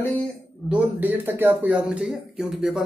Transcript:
2 digit तक के आपको याद होना चाहिए, क्योंकि पेपर।